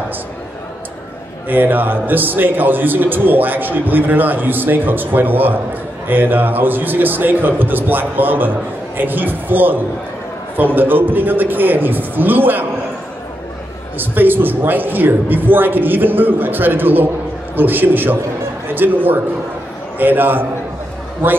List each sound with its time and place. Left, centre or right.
1.5 s a man's voice: right
13.9 s a man's voice: right